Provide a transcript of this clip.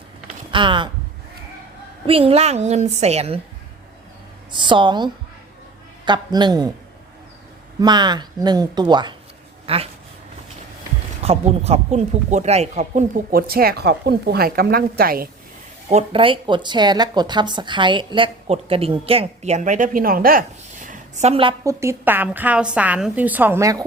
วิ่งล่างเงินแสน 2 กับ 1 มา 1 ตัว อ่ะ ขอบคุณ ขอบคุณผู้กดไลค์ ขอบคุณผู้กดแชร์ ขอบคุณผู้ให้กำลังใจ กดไลค์ กดแชร์ และกดซับสไครบ์ และกดกระดิ่งแจ้งเตือนไว้เด้อพี่น้องเด้อ สำหรับผู้ติดตามข่าวสารที่ช่องแม่